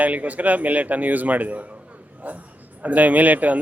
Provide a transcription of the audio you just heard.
ಆಗಲಿಕ್ಕೋಸ್ಕರ ಮಿಲೆಟನ್ನು use ಮಾಡಿದೆವು. ಅಂದರೆ millet.